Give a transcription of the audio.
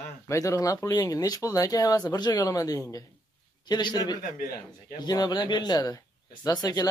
Maydaroqlar puli yengil. Necha puldan aka hammasini bir joyga olaman deganga? Kelishtirib 21dan beramiz aka. 21dan beriladi. Dastavkalar.